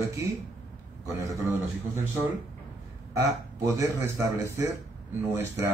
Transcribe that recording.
Aquí, con el retorno de los Hijos del Sol, a poder restablecer nuestra